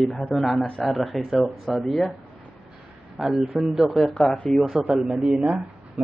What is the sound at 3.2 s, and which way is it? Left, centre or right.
Speech, centre.